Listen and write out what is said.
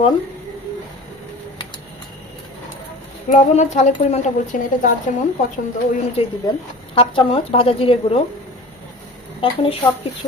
লবণ আর ঝালের পরিমাণটা বলছি না, এটা যার যেমন পছন্দ ওই অনুযায়ী দিবেন। হাফ চামচ ভাজা জিরে গুঁড়ো। এখন এই সব কিছু।